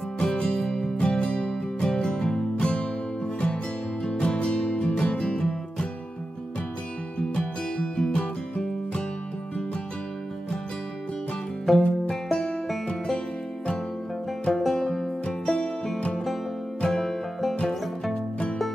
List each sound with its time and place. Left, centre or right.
0.2 s music: left
4.0 s music: left
7.2 s music: left
11.7 s music: centre
12.1 s music: centre
14.5 s music: centre
15.2 s music: left
16.8 s music: centre